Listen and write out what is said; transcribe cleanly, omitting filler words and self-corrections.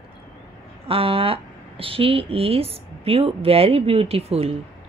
She is very beautiful.